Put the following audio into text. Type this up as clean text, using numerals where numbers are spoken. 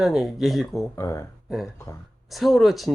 얘기고. 네. 예. 세월호의.